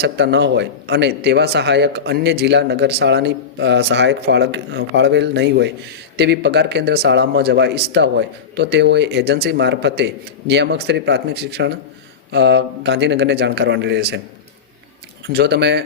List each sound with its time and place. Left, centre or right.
0.0 s speech: right
15.3 s speech: right